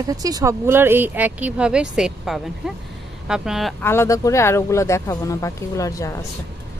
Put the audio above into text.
দেখাচ্ছি সবগুলার এই একইভাবে সেট পাবেন। হ্যাঁ, আপনার আলাদা করে আর ওগুলো দেখাবো না, বাকিগুলার যা আছে।